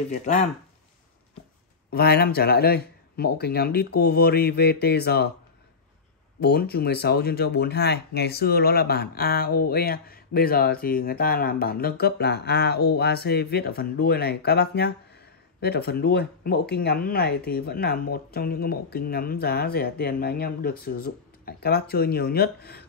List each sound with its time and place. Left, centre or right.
0.1 s speech: left
1.9 s speech: left
6.4 s speech: left